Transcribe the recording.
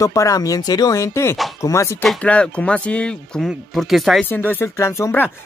Para mí, en serio, gente. ¿Cómo así que el clan? ¿Cómo así? ¿Por qué está diciendo eso el clan Sombra?